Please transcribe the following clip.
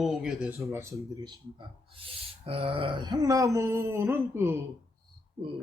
대해서 말씀드리겠습니다. 향나무는